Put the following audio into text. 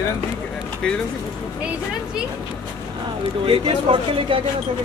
तेजरन जी। तेजरन जी। के स्पॉट के लिए क्या कहना चाहोगे?